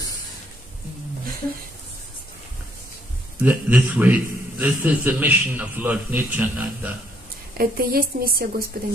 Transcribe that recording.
This way, this is the mission of Lord Nityananda. Это и есть миссия Господа.